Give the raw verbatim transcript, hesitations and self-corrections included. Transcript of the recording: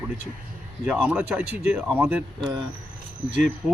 করেছি যে আমরা চাইছি যে আমাদের আহ, যে।